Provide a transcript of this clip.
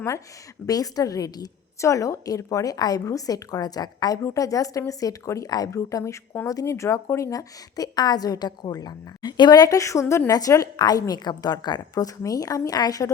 আমার বেসটা রেডি। চলো এরপরে আইব্রু সেট করা যাক। আইব্রুটা জাস্ট আমি সেট করি, আইব্রুটা আমি কোনোদিনই ড্র করি না, তাই আজও এটা করলাম না। এবারে একটা সুন্দর natural eye makeup দরকার। প্রথমেই আমি আইশ্যাডো।